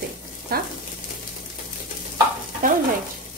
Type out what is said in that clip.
Tá? Então, gente,